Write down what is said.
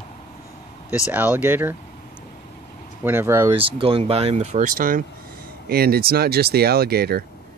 This alligator whenever I was going by him the first time. And it's not just the alligator.